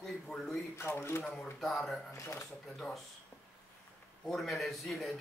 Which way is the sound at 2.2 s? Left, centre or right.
Left.